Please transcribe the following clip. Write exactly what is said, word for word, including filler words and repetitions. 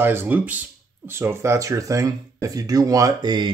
Loops. So if that's your thing, if you do want a